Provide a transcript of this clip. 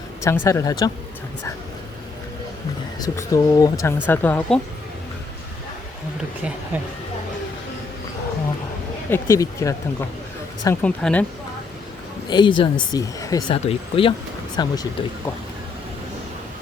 장사를 하죠. 장사. 네, 숙소 장사도 하고 이렇게 activity 같은 거 상품 파는 에이전시 회사도 있고요. 사무실도 있고.